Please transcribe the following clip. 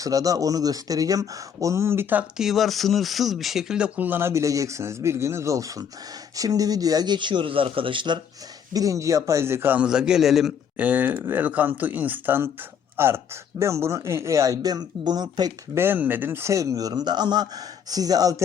Sırada onu göstereceğim. Onun bir taktiği var. Sınırsız bir şekilde kullanabileceksiniz. Bilginiz olsun. Şimdi videoya geçiyoruz arkadaşlar. Birinci yapay zekamıza gelelim. Welcome to Instant Art. Ben bunu AI, ben bunu pek beğenmedim, sevmiyorum da ama size.